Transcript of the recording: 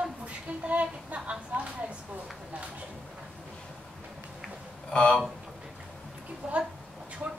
मुश्किल था या कितना आसान था इसको बनाना? क्योंकि बहुत छोटे।